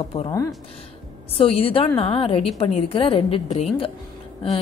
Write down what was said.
போகிறோம். ஸோ இதுதான் நான் ரெடி பண்ணியிருக்கிற ரெண்டு ட்ரிங்க்.